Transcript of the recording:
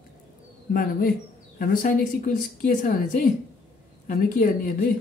मानौँ है। हाम्रो sine x equals के छ भने चाहिँ हामीले के हेर्ने, हेर्नु है।